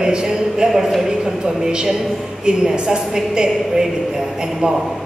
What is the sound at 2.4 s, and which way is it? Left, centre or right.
A man's voice, centre.